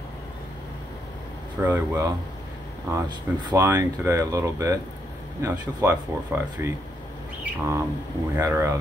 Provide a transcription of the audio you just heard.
Fairly well. She's been flying today a little bit. You know, she'll fly 4 or 5 feet. When we had her out.